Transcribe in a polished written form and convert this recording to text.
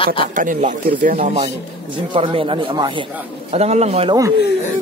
Khata kan inlak tir ve na ama hi. Jimper man a nih ama hi. A dang an lang naw lo um.